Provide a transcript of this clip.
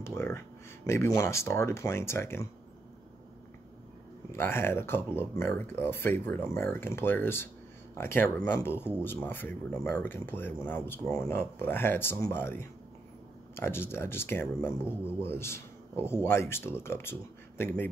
Player. Maybe when I started playing Tekken, I had a couple of favorite American players. I can't remember who was my favorite American player when I was growing up, but I had somebody. I just can't remember who it was or who I used to look up to. I think it may